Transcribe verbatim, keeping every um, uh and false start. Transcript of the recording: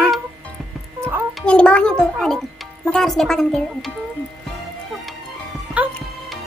Yang di bawahnya tuh ada tuh. Makanya harus diapakan gitu.